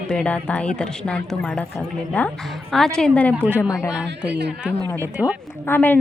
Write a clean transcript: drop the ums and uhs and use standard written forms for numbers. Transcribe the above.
ಬೇಡ, ತಾಯಿ ದರ್ಶನ ಅಂತೂ ಮಾಡೋಕ್ಕಾಗಲಿಲ್ಲ, ಆಚೆಯಿಂದನೇ ಪೂಜೆ ಮಾಡೋಣ ಅಂತ ಹೇಳ್ತಿ ಮಾಡಿದ್ರು. ಆಮೇಲೆ.